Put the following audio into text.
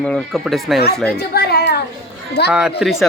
मिळून कपडेच नाही उचलायले. हा, त्रिशा.